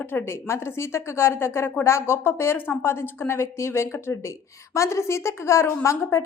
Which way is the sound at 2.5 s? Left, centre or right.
Left.